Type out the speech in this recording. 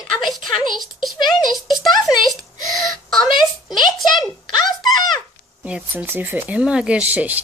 Aber ich kann nicht. Ich will nicht. Ich darf nicht. Oh Mist, Mädchen, raus da! Jetzt sind sie für immer Geschichte.